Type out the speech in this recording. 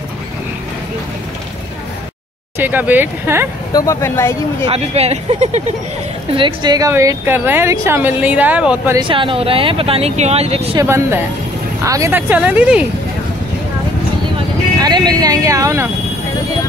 रिक्शे का वेट है, टोपा पहनवाएगी मुझे अभी पहन। रिक्शे का वेट कर रहे हैं, रिक्शा मिल नहीं रहा है, बहुत परेशान हो रहे हैं, पता नहीं क्यों आज रिक्शे बंद हैं। आगे तक चलें दीदी? अरे मिल जाएंगे, आओ ना।